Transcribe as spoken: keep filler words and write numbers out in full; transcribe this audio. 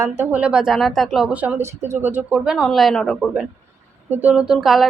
জানতে হলে বা জানার থাকলে অবশ্যই আমাদের সাথে যোগাযোগ করবেন, অনলাইন অর্ডার করবেন। নতুন নতুন কালার।